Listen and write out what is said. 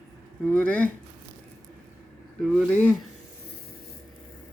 ดูดิ ดูดิ